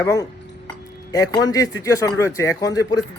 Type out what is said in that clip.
এবং এখন যে সিচুয়েশন রয়েছে, এখন যে পরিস্থিতি।